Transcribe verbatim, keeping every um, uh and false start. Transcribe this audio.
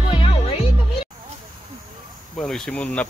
Bueno, hicimos una